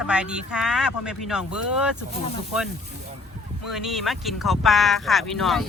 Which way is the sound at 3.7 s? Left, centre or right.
Centre.